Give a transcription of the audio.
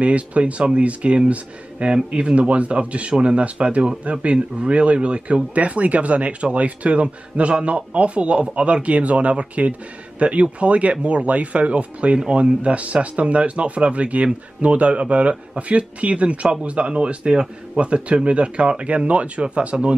Amazed playing some of these games, even the ones that I've just shown in this video. They've been really, really cool. Definitely gives an extra life to them. And there's an awful lot of other games on Evercade that you'll probably get more life out of playing on this system. Now, it's not for every game, no doubt about it. A few teething troubles that I noticed there with the Tomb Raider cart. Again, not sure if that's a known